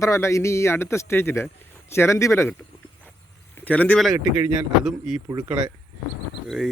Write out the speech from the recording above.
മാത്രമല്ല, ഇനി ഈ അടുത്ത സ്റ്റേജിൽ ചിലന്തി വല കിട്ടും. ചിലന്തി വല കെട്ടിക്കഴിഞ്ഞാൽ അതും ഈ പുഴുക്കളെ.